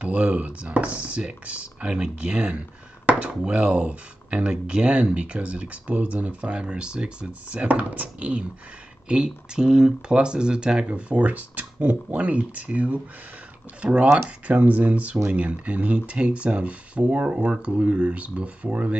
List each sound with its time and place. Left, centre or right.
0.0 s speech: right